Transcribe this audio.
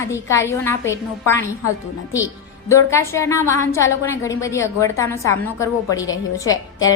અધિકારીઓના પેટનું પાણી હલતું નથી. ધોળકા શહેરના વાહન ચાલકોને ઘણી બધી અગવડતાનો સામનો કરવો પડી રહ્યો છે, ત્યારે.